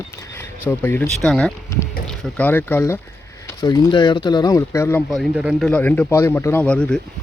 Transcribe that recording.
So இப்போ இடிச்சிட்டாங்க. So காரைக்காலில் so இந்த இடத்துல தான் உங்களுக்கு பேரளம் இந்த ரெண்டு பாதை மட்டும்தான் வருது.